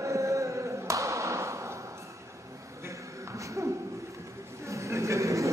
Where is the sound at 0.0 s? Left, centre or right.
Right.